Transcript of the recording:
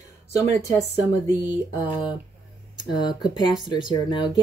So I'm going to test some of the capacitors here. Now, again,